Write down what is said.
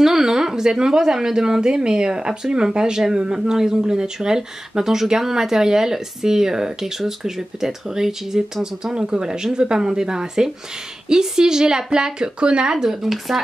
Non, non, vous êtes nombreuses à me le demander, mais absolument pas, j'aime maintenant les ongles naturels. Maintenant je garde mon matériel, c'est quelque chose que je vais peut-être réutiliser de temps en temps, donc voilà, je ne veux pas m'en débarrasser. Ici j'ai la plaque Konad, donc ça